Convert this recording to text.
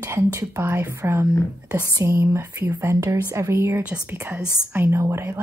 Tend to buy from the same few vendors every year just because I know what I like.